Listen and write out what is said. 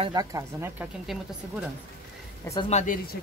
Da casa, né? Porque aqui não tem muita segurança. Essas madeiritas.